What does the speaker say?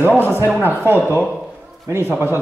Vamos a hacer una foto. Vení, Zapallal.